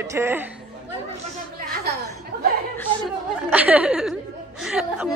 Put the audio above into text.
बैठे।